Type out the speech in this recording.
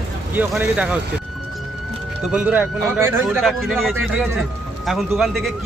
গিয়ে ওখানে গিয়ে দেখা হচ্ছে। তো বন্ধুরা, এখন আমরা খোলটা কিনে নিয়েছি, ঠিক আছে? এখন দোকান থেকে।